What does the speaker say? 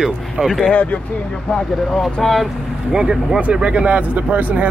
You can have your key in your pocket at all times. Once it recognizes the person has